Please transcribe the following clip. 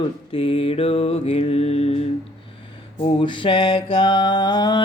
ഉഷകാ.